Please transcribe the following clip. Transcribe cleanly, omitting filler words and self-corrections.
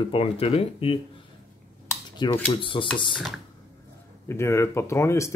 Пълнители и такива, които са с един ред патрони.